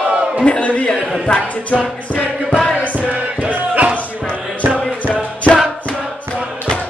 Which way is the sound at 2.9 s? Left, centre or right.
Right.